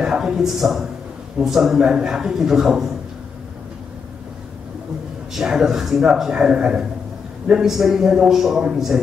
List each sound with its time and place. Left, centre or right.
0.0 s a man's voice: centre
5.3 s a man's voice: centre